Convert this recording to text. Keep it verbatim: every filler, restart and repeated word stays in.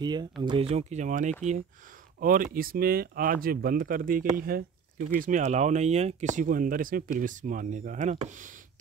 है, अंग्रेज़ों के ज़माने की है और इसमें आज बंद कर दी गई है क्योंकि इसमें अलाउ नहीं है किसी को अंदर इसमें प्रवेश मारने का, है ना।